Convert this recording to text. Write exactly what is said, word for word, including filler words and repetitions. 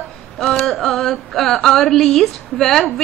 uh, uh, uh, our list where.